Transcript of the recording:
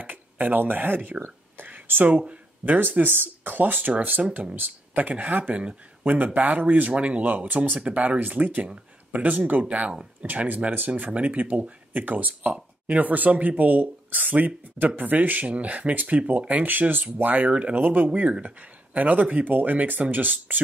And on the head here. So there's this cluster of symptoms that can happen when the battery is running low. It's almost like the battery's leaking, but it doesn't go down. In Chinese medicine, for many people, it goes up. You know, for some people, sleep deprivation makes people anxious, wired, and a little bit weird. And other people, it makes them just